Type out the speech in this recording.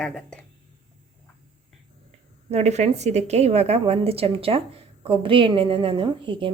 ಆಗತ್ತೆ. ನೋಡಿ ಫ್ರೆಂಡ್ಸ್, ಇದಕ್ಕೆ ಇವಾಗ 1 ಚಮಚ ಕೊಬ್ಬರಿ ಎಣ್ಣೆನ ನಾನು ಹೀಗೆ.